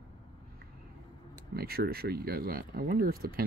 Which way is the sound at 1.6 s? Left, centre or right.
Right.